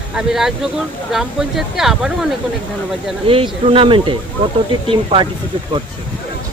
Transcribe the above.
আমি রাজনগর গ্রাম পঞ্চায়েতকে আবারও অনেক অনেক ধন্যবাদ জানাচ্ছি। এই টুর্নামেন্টে কতটি টিম পার্টিসিপেট করছে?